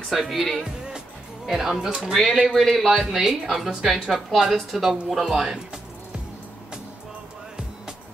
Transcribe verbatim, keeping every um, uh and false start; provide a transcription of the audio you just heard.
X O Beauty. And I'm just really, really lightly, I'm just going to apply this to the waterline.